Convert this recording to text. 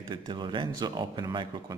The Lorenzo Open Microcontroller.